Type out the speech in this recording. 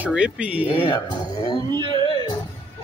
Trippy. Yeah, man. Yeah.